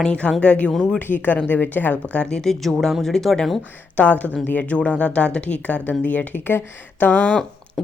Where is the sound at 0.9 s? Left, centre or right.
Left.